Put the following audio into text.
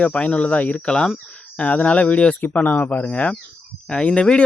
பயனுள்ளதாக இருக்கலாம். அதனால் வீடியோ ஸ்கிப் பண்ணாமல் பாருங்கள். இந்த வீடியோ.